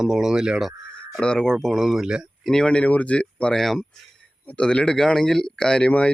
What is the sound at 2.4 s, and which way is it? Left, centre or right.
Speech, centre.